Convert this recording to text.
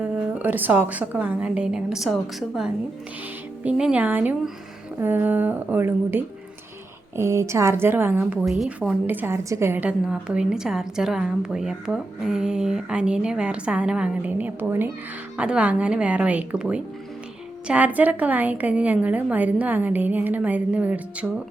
ഒരു സോക്സൊക്കെ വാങ്ങാണ്ടായിന്. അങ്ങനെ സോക്സ് വാങ്ങി. പിന്നെ ഞാനും ഓളും കൂടി ഈ ചാർജർ വാങ്ങാൻ പോയി. ഫോണിന്റെ ചാർജ് കേടന്നു. അപ്പോൾ പിന്നെ ചാർജർ വാങ്ങാൻ പോയി. അപ്പോൾ അനിയന് വേറെ സാധനം വാങ്ങണ്ടേനി. അപ്പോൾ ഓന് അത് വാങ്ങാൻ വേറെ വഴിക്ക് പോയി. ചാർജറൊക്കെ വാങ്ങിക്കഴിഞ്ഞ് ഞങ്ങൾ മരുന്ന് വാങ്ങണ്ടേനി. അങ്ങനെ മരുന്ന് മേടിച്ചു.